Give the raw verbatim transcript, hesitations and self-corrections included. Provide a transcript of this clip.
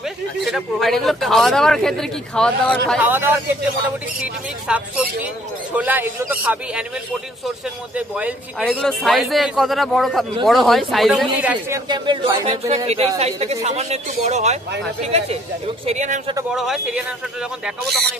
সেটা আর এগুলো খাওয়া দাওয়ার ক্ষেত্রে কি খাওয়া দাওয়ার খায়? খাওয়া দাওয়ার ক্ষেত্রে মোটামুটি সিড মিক্স, শাকসবজি, ছোলা এগুলো তো খাবি। অ্যানিমেল প্রোটিন সোর্সের মধ্যে বয়েল চিকেন। আর এগুলো সাইজে কতটা বড় বড় হয় সাইজে? মোটামুটি Russian Campbell dwarf hamster এটাই সাইজ থেকে সামান্য একটু বড় হয়, ঠিক আছে? এবং সেরিয়ান হ্যামস্টারটা বড় হয়। সেরিয়ান হ্যামস্টারটা যখন দেখাবো তখন আমি।